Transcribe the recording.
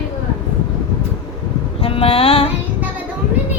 అమ్మా. ఇంత పెద్ద ఉంది.